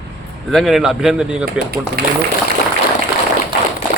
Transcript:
నిజంగా నేను అభినందనీయంగా పేర్కొంటున్నాను.